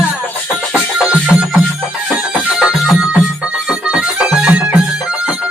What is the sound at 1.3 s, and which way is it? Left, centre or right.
Music, left.